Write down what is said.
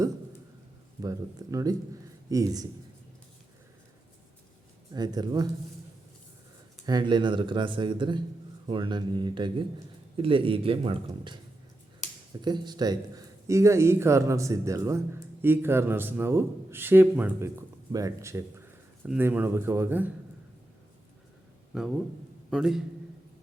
ಬರುತ್ತೆ ನೋಡಿ, ಈಸಿ ಆಯ್ತಲ್ವಾ? ಹ್ಯಾಂಡ್ಲ್ ಏನಾದರೂ ಕ್ರಾಸ್ ಆಗಿದ್ದರೆ ಹೋಲ್ನ ನೀಟಾಗಿ ಇಲ್ಲೇ ಈಗಲೇ ಮಾಡ್ಕೊಂಬಿಡಿ. ಓಕೆ, ಇಷ್ಟ ಆಯಿತು. ಈಗ ಈ ಕಾರ್ನರ್ಸ್ ಇದೆ ಅಲ್ವಾ, ಈ ಕಾರ್ನರ್ಸ್ ನಾವು ಶೇಪ್ ಮಾಡಬೇಕು, ಬ್ಯಾಟ್ ಶೇಪ್. ಅದನ್ನೇ ಮಾಡಬೇಕು ಅವಾಗ ನಾವು ನೋಡಿ.